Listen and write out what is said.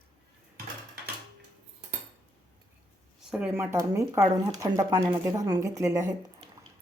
सगळे मटार मी काढून ह्या थंड पाण्यामध्ये घालून घेतलेले आहेत.